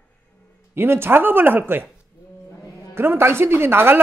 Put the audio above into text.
이는 작업을 할 거야. 그러면 당신들이 나갈라.